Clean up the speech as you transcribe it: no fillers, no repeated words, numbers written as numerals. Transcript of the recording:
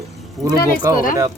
పూలు బొక్క ఒకటే.